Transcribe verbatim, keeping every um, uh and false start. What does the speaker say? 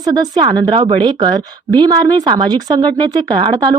सदस्य आनंदराव बडेकर, भीम आर्मी सामाजिक संघटनेचे कराड तालुका.